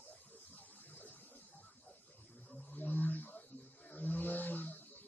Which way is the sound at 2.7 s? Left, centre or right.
Left.